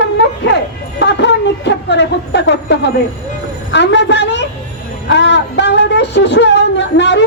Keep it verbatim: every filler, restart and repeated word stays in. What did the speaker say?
মুখে পাথর নিক্ষেপ করে হত্যা করতে হবে। আমরা জানি, বাংলাদেশ শিশু ও নারী।